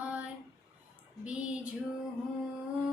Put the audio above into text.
બીજું હું.